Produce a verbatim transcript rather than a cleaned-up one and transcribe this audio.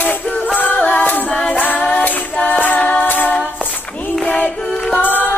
Kuoa malaika. Ningekuoa.